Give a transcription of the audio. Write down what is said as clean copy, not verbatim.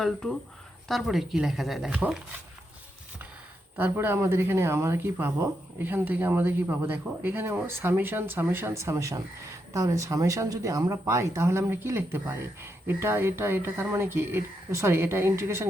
Two, তারপরে কি লেখা যায় দেখো। তারপরে আমাদের এখানে আমরা কি পাবো? এখান থেকে আমাদের কি পাবো দেখো, এখানেও summation, summation, summation. তাহলে সামেশান যদি আমরা পাই, তাহলে আমরা কি লিখতে পারি? এটা, এটা, এটা, তার মানে কি, সরি, এটা ইন্টিগ্রেশন।